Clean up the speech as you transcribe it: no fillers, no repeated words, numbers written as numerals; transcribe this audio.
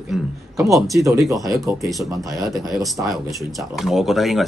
咁我唔知道呢個係一個技術問題啊，定係一個 style 嘅選擇咯。我覺得應該係。